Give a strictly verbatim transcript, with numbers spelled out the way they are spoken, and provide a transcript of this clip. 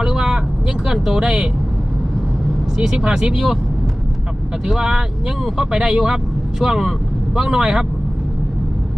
หรือว่ายังเคลื่อนตัวได้ สี่สิบห้าสิบอยู่ ครับก็ถือว่ายังพอไปได้อยู่ครับ ช่วงว่างน้อยครับ